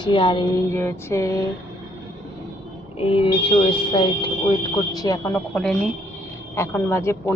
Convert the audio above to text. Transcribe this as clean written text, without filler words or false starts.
আর এই রয়েছে website, wait করছি, এখনো খোলেনি। এখন বাজে।